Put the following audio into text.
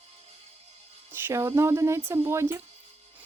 Ще одна одиниця боді.